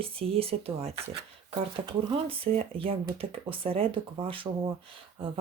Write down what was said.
З цієї ситуації. Карта Курган — це якби так осередок вашого.